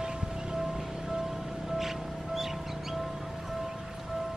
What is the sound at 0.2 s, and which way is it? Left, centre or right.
Music, right.